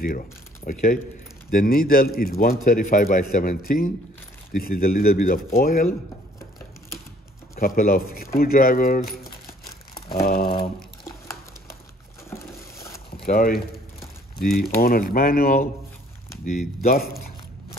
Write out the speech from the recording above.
Okay, the needle is 135 by 17. This is a little bit of oil, couple of screwdrivers, sorry, the owner's manual, the dust.